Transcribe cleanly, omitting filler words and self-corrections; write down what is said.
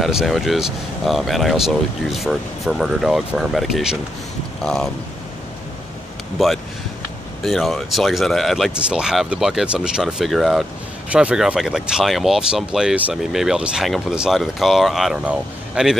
Out of sandwiches, and I also use for Murderdog for her medication. But you know, so like I said, I'd like to still have the buckets. I'm just trying to figure out if I could like tie them off someplace. I mean, maybe I'll just hang them from the side of the car. I don't know. Anything.